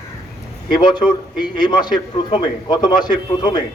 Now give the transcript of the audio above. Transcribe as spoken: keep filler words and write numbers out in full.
এবছর এই এই মাসের প্রথমে, গত মাসের প্রথমে।